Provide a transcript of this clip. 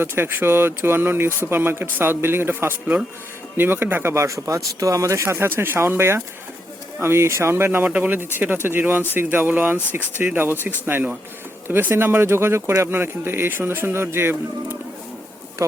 হচ্ছে 154 new super market, south building, এটা first floor, new market, Dhaka 1205। তো আমাদের সাথে আছেন শাওন ভাইয়া। আমি শাওন ভাইয়ের নাম্বারটা বলে দিচ্ছি, এটা হচ্ছে 01611636691। তো বেশ, এই নাম্বারে যোগাযোগ করে আপনারা কিন্তু এই সুন্দর সুন্দর যে